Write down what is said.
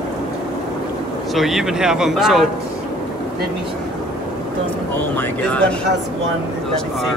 So you even have them. So let me. Oh my gosh. This one has one. Those are.